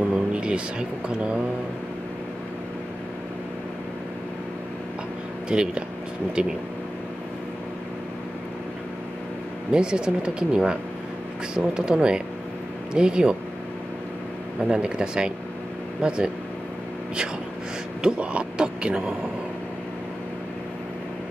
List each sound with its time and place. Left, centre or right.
0.1 s speech: right
5.5 s speech: centre
9.7 s speech: centre
14.7 s speech: centre
18.0 s speech: right